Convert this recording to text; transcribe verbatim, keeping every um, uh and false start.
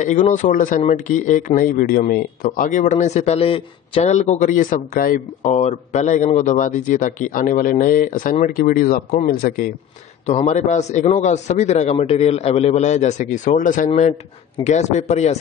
IGNOU solved assignment की एक नई वीडियो में। तो आगे बढ़ने से पहले चैनल को करिए सब्सक्राइब और बेल आइकन को दबा दीजिए ताकि आने वाले नए असाइनमेंट की वीडियोस आपको मिल सके। तो हमारे पास इग्नू का सभी तरह का मटेरियल अवेलेबल है, जैसे कि sold assignment, gas paper या।